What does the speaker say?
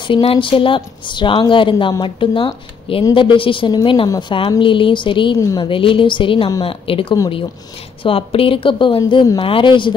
ஃபினான்ஷியலாக ஸ்ட்ராங்காக இருந்தால் மட்டும்தான் எந்த டெசிஷனுமே நம்ம ஃபேமிலிலேயும் சரி நம்ம வெளியிலையும் சரி நம்ம எடுக்க முடியும். ஸோ அப்படி இருக்கப்போ வந்து மேரேஜ்.